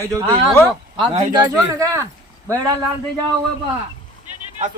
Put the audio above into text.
જોતી હો. હા, જો, આમ ચિંતા જો ને કા બૈડા લાલ થઈ જાવ હવે પા. આ.